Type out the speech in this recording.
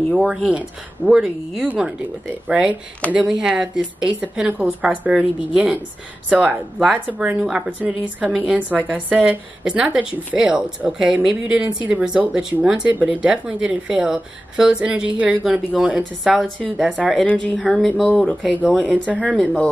Your hands. What are you going to do with it, right? And then we have this Ace of Pentacles, prosperity begins. So lots of brand new opportunities coming in. So like I said, it's not that you failed, okay? Maybe you didn't see the result that you wanted, but it definitely didn't fail. I feel this energy here, you're going to be going into solitude. That's our energy, hermit mode, okay? Going into hermit mode.